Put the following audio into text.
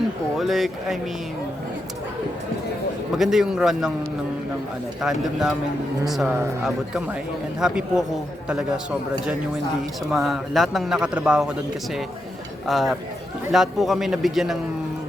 Po, like, I mean, maganda yung run ng tandem namin sa Abot Kamay and happy po ako talaga sobra, genuinely, sa mga lahat ng nakatrabaho ko doon kasi lahat po kami nabigyan ng